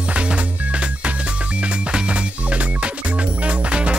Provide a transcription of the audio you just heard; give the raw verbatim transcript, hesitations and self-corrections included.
(no speech)